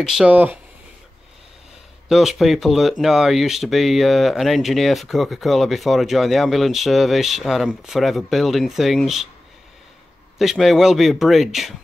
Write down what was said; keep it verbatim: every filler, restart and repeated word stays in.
Jigsaw. Those people that know I used to be uh, an engineer for Coca-Cola before I joined the ambulance service, and I'm forever building things. This may well be a bridge.